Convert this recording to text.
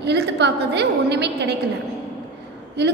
இழுத்து பார்க்குது, ஒன்றுமே கிடைக்கல.